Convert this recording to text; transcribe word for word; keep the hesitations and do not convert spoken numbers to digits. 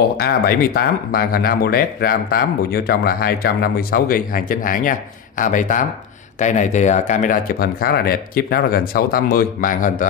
A bảy mươi tám, màn hình AMOLED, RAM tám, bộ nhớ trong là hai trăm năm mươi sáu gi ga bai, hàng chính hãng nha. A bảy mươi tám. Cây này thì camera chụp hình khá là đẹp, chip Snapdragon sáu tám mươi, màn hình.